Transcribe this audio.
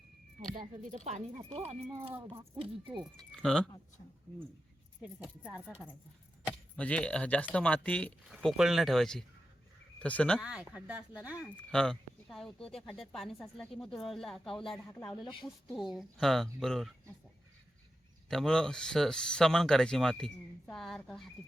खड्डा असेल तिथं पाणी राहतो आणि मग ढाक कुजतो. हां. अच्छा. त्याच्यासाठी सारखा करायचा. म्हणजे जास्त माती पोकळ नाही ठेवायची तसं ना? नाही, खड्डा असला ना ते काय होतो, त्या खड्ड्यात पाणी साचला की मग कवला ढाक लावलेला कुजतो. हां, बरोबर. असं. त्यामुळं समान करायची माती. सारखा हाती.